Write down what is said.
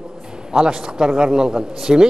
Алаштықтарға арналған. Семей.